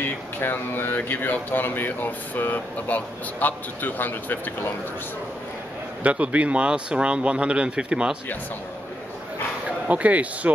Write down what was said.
Can give you autonomy of about up to 250 kilometers. That would be in miles, around 150 miles? Yeah, somewhere. Okay, so.